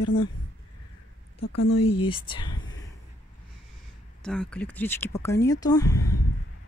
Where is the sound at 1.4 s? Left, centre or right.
Left.